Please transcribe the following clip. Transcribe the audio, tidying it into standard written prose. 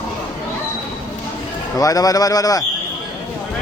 Давай, давай, давай, давай, давай.